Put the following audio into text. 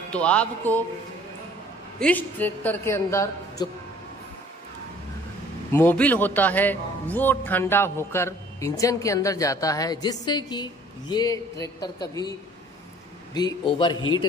तो आपको इस ट्रैक्टर के अंदर जो मोबिल होता है वो ठंडा होकर इंजन के अंदर जाता है, जिससे कि ये ट्रैक्टर कभी भी ओवरहीट।